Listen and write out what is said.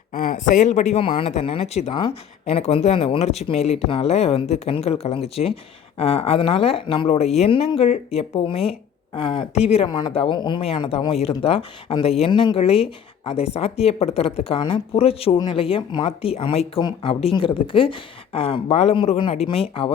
செயல் வடிவம் ஆனதை நினச்சி தான் எனக்கு வந்து அந்த உணர்ச்சி மேலிட்டனால வந்து கண்கள் கலங்குச்சு. அதனால் நம்மளோட எண்ணங்கள் எப்போவுமே தீவிரமானதாகவும் உண்மையானதாகவும் இருந்தால் அந்த எண்ணங்களே அதை சாத்தியப்படுத்துறதுக்கான புற சூழ்நிலையை மாற்றி அமைக்கும் அப்படிங்கிறதுக்கு பாலமுருகன் அடிமை.